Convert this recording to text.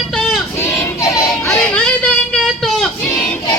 तो अरे नहीं देंगे तो.